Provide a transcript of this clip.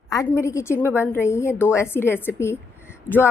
आज मेरी किचन में बन रही है दो ऐसी रेसिपी जो।